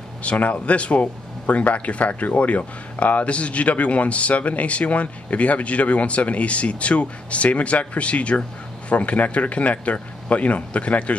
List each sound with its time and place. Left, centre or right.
0.2 s speech: left